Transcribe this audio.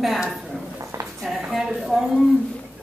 Bathroom, and it had its own.